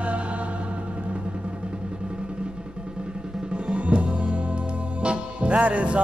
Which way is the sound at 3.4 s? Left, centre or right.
Right.